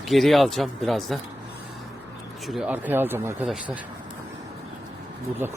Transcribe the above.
Geriye alacağım biraz da. Şuraya arkaya alacağım arkadaşlar. Burada.